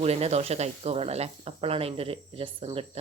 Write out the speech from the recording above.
കൂടി തന്നെ ദോശ കഴിക്കുകയും വേണം അല്ലേ? അപ്പോഴാണ് അതിന്റെ ഒരു രസം കിട്ടുക.